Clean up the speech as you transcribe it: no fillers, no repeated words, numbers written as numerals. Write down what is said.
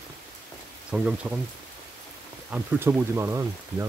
성경책은 안 펼쳐보지만은 그냥.